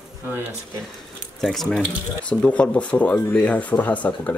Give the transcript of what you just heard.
Oh yes, okay. Thanks, man. Sanduuq walba fur ayuu leeyahay, furahaasaa ku galay.